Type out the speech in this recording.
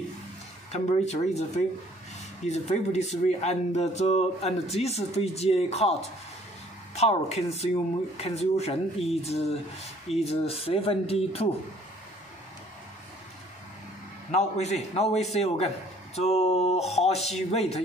Temperature is 53, and this VGA card power consumption is 72. Now we see again. The hash rate.